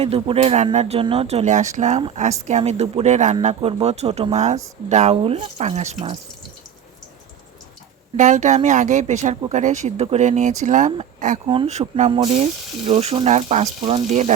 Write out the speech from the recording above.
দুপুরে রান্নার জন্য চলে আসলাম। আজকে আমি দুপুরে রান্না করব ছোট মাছ, ডাউল, পাঙাশ মাছ। ডালটা আমি আগেই প্রেশার কুকারে সিদ্ধ করে নিয়েছিলাম। এখন শুকনা মরিচ, রসুন আর পাঁচফোড়ন দিয়ে।